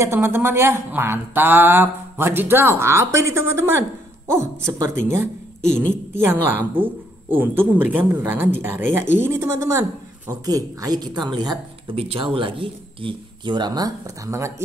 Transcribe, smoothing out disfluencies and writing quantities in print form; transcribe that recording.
Ya teman-teman ya, mantap. Wadidaw, apa ini teman-teman? Oh, sepertinya ini tiang lampu untuk memberikan penerangan di area ini teman-teman. Oke, ayo kita melihat lebih jauh lagi di diorama pertambangan.